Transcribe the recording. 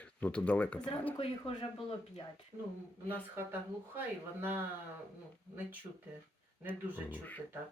Ну, то далеко, правда. Зранку їх уже було 5. Ну, у нас хата глуха, і вона, ну, не чути, не дуже чути так.